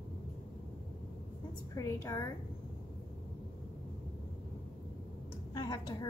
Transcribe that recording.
It's pretty dark. I have to hurry.